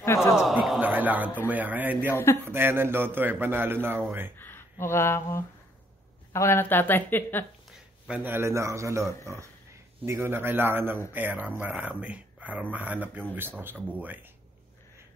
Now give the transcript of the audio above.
Hindi ko na kailangan tumaya. Kaya hindi ako tumataya ng loto eh. Panalo na ako eh. Mukha mo. Ako na natatay. Panalo na ako sa loto. Hindi ko na kailangan ng pera marami para mahanap yung gusto ko sa buhay.